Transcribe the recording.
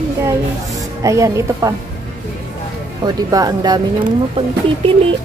Guys, ayan, ito pa. O, diba, ang dami niyong mapagpipili.